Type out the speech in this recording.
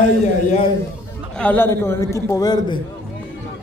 Ay, ay, ay. Hablar con el equipo verde.